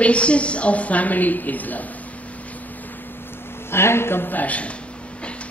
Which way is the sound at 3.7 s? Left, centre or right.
Left.